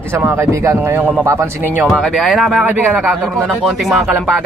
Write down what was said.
Sa mga kaibigan, ngayon kung mapapansin ninyo mga kaibigan, ayun na mga kaibigan, nakakaroon na ng konting mga kalampagan.